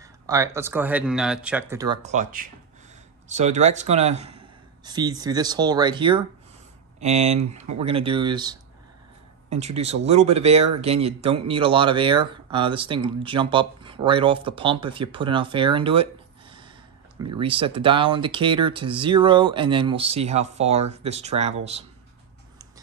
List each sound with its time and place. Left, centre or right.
0.0 s speech: centre